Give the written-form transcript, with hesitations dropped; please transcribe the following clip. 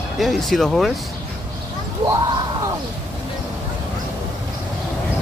Yeah, you see the horse? Whoa!